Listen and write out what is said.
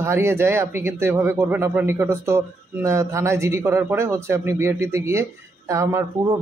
হারিয়ে যায়, আপনি কিন্তু এভাবে করবেন, আপনার নিকটস্থ থানায় জিডি করার পরে হচ্ছে আপনি বিআরটিতে গিয়ে আমার পুরো।